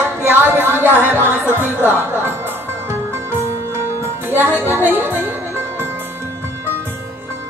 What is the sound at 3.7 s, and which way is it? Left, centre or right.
Music, right.